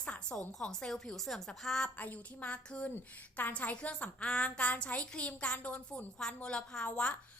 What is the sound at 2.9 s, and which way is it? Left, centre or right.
A woman's voice, left.